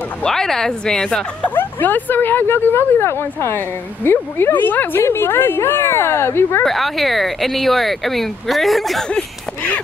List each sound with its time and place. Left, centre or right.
0.2 s a woman's voice: centre
1.5 s speech: left
5.0 s a woman's voice: left
6.6 s speech: centre